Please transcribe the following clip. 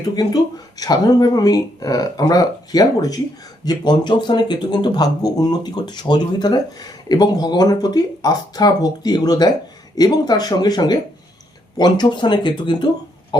কেতু কিন্তু সাধারণভাবে আমরা খেয়াল করেছি যে পঞ্চম স্থানে কেতু কিন্তু ভাগ্য উন্নতি করতে সহযোগিতা দেয় এবং ভগবানের প্রতি আস্থা ভক্তি এগুলো দেয়, এবং তার সঙ্গে সঙ্গে পঞ্চম স্থানে কেতু কিন্তু